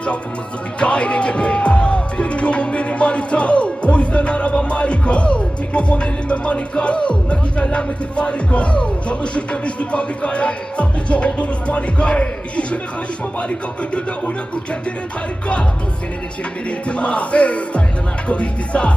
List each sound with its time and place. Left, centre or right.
0.8 s music: left
16.9 s music: left